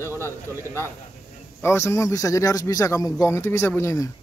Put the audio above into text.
Oh, semua bisa. Jadi harus bisa kamu gong itu bisa bunyinya.